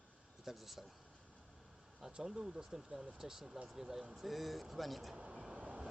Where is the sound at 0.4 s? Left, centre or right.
Centre.